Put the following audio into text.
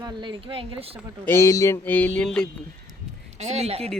നല്ല, എനിക്ക് ഭയങ്കര ഇഷ്ടപ്പെട്ടു. Alien type.